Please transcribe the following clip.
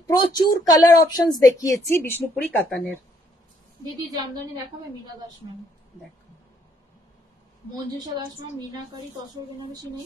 প্রচুর colour options দেখিয়েছি বিষ্ণুপুরি কাতানের। দিদি, জামদানি দেখাবে? মীরা দাস ম্যাম। দেখো। মঞ্জুষা দাস ম্যাম, মিনাকারি তসর বেনারসি নেই?